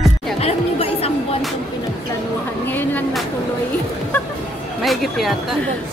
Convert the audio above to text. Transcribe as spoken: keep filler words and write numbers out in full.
Alam niyo ba, isang buwan itong pinagplanuhan. Ngayon lang natuloy. Mahigit yata.